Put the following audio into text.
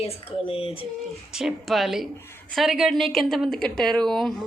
చెప్పాలి. సరిగ్గా నీకు ఎంతమంది కట్టారు?